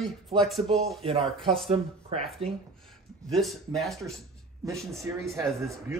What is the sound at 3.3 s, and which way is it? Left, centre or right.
A man's voice, centre.